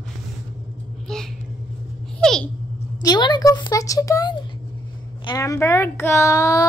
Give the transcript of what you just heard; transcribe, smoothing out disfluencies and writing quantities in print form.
Hey, do you want to go fetch again? Amber, go.